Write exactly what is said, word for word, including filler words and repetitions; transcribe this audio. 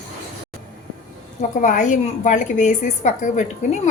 ఒక వాయి వాళ్ళకి వేసేసి పక్కకు పెట్టుకుని.